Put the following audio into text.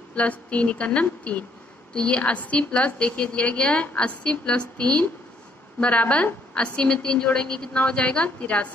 Plus 3 इकन्नम 3। तो ये 80 plus देखिए दिया गया है 80 प्लस 3 बराबर 80 में 3 जोड़ेंगे कितना हो जाएगा 83।